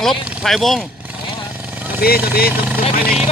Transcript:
ลบไผ่วง จะบีจะบี